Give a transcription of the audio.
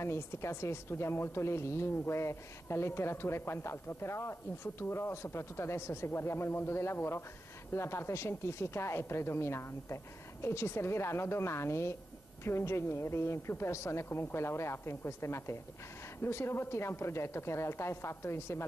Umanistica si studia molto le lingue, la letteratura e quant'altro, però in futuro, soprattutto adesso se guardiamo il mondo del lavoro, la parte scientifica è predominante e ci serviranno domani più ingegneri, più persone comunque laureate in queste materie. Lucy Robottina è un progetto che in realtà è fatto insieme